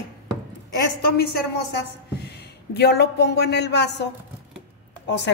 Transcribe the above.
Esto, mis hermosas, yo lo pongo en el vaso o se